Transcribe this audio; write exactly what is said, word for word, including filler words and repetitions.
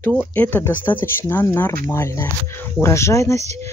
То это достаточно нормальная урожайность.